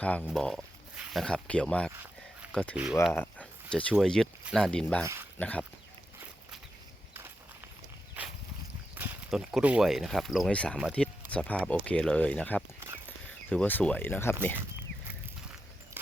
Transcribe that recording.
ข้างบ่อนะครับ เขียวมาก ก็ถือว่าจะช่วยยึดหน้าดินบ้างนะครับ ต้นกล้วยนะครับ ลงให้3 อาทิตย์สภาพโอเคเลยนะครับ ถือว่าสวยนะครับนี่